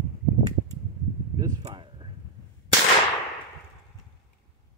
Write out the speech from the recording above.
Misfire.